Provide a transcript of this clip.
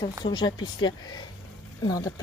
Це все вже після. Надо.